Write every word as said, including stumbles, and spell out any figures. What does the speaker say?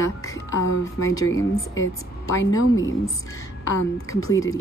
Nook of my dreams. It's by no means um, completed.